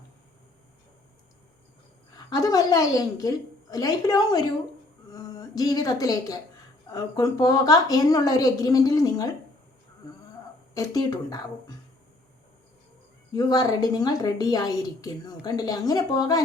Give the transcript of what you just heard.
അതുമല്ല എങ്കിൽ life long ഒരു ജീവിതത്തിലേക്ക് പോകാം എന്നുള്ള ഒരു എഗ്രിമെൻറ്റിൽ നിങ്ങൾ എത്തിയിട്ടുണ്ടാവും. You are ready, നിങ്ങൾ റെഡിയായിരിക്കുന്നു. കണ്ടില്ലേ? അങ്ങനെ പോകാൻ.